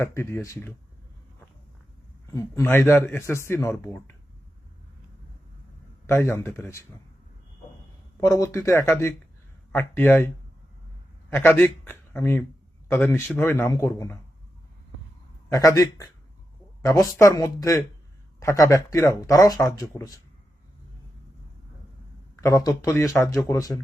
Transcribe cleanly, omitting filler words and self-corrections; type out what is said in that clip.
দিয়েছিল, neither SSC নর board. তাই জানতে পেরেছিলাম। পরবর্তীতে একাধিক আরটিআই, একাধিক, আমি তাদের নিশ্চিতভাবে নাম করব না, একাধিক ব্যবস্থার মধ্যে থাকা ব্যক্তিরাও, তারাও সাহায্য করেছেন, তারা তথ্য দিয়ে সাহায্য করেছেন।